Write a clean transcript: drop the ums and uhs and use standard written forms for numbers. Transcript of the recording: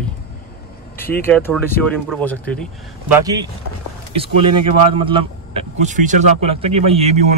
ठीक है, थोड़ी सी और इम्प्रूव हो सकती थी। बाकी इसको लेने के बाद मतलब कुछ फीचर्स आपको लगता है कि भाई ये भी होना।